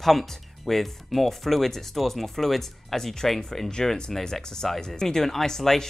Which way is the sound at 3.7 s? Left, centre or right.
Left.